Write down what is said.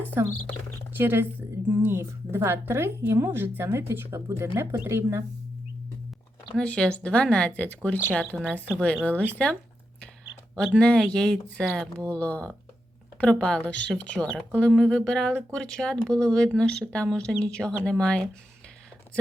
Часом, через днів 2-3, йому вже ця ниточка буде не потрібна. Ну що ж, 12 курчат у нас вивелося. Одне яйце було пропало ще вчора, коли ми вибирали курчат, було видно, що там уже нічого немає.